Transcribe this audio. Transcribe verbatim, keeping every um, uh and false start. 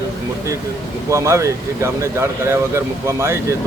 મૂર્તિ મૂકવામાં આવી એ ગામને જાણ કર્યા વગર મૂકવામાં આવી છે. તો.